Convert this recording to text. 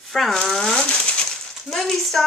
From Movie Star.